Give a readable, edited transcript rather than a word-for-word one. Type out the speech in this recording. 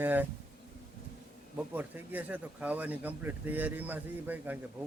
બપોર થઈ ગયા છે તો ખાવાની કમ્પ્લીટ તૈયારીમાં છીએ ભાઈ, કારણ કે ભૂખ.